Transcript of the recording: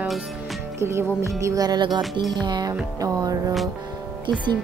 उसके लिए वो मेहंदी वगैरह लगाती हैं और किसी।